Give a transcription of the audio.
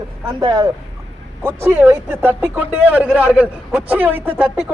அந்த குச்சியை வைத்து தட்டிக்கொண்டே வருகிறார்கள். குச்சியை வைத்து தட்டி.